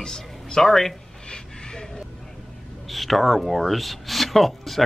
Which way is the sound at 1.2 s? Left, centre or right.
Centre.